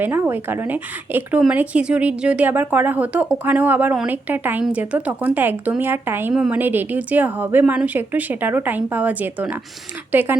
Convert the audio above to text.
না, ওই কারণে একটু মানে খিচুড়ির যদি আবার করা হতো ওখানেও আবার অনেকটা টাইম যেত, তখন তো একদমই আর টাইম মানে রেডি যে হবে মানুষ একটু সেটারও টাইম পাওয়া যেত না। তো এখানে।